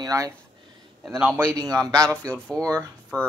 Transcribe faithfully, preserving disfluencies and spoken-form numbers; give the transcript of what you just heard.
ninth. And then I'm waiting on Battlefield four for